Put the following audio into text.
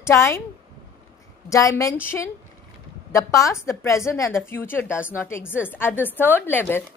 Time dimension, the past, the present and the future does not exist. At this third level,